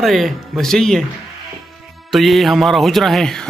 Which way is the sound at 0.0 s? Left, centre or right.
Centre.